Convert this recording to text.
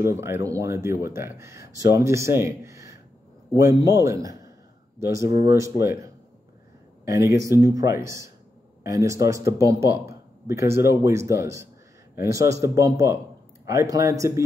Have. I don't want to deal with that. So I'm just saying, when MULN does the reverse split and it gets the new price and it starts to bump up, because it always does, and it starts to bump up, I plan to be